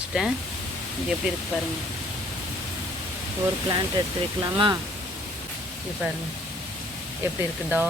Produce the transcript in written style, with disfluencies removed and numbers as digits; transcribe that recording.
வச்சுட்டேன். இது எப்படி இருக்குது பாருங்கள். ஒரு பிளான்ட் எடுத்து வைக்கலாமா? இது பாருங்கள் எப்படி இருக்குது.